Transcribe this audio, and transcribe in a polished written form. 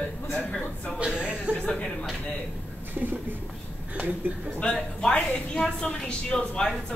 That hurt so much. I just dislocated my neck. But why, if he has so many shields, why is it so